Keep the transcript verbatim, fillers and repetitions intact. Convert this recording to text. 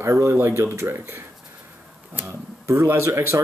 I really like Gilded Drake. Um, Brutalizer X R.